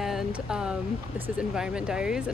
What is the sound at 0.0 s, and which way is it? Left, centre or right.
Speech, centre.